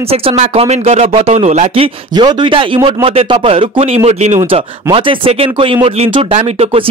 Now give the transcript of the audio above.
सेक्सनमा comment गरेर बताउनु होला कि यो दुईटा इमोट मध्ये तपाईहरु कुन इमोट लिनुहुन्छ। म चाहिँ सेकेन्डको इमोट लिन्छु, डामिटोको।